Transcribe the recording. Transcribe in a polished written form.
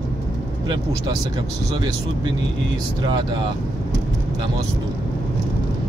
Prepušta se, kako se zove, sudbini i strada na mostu.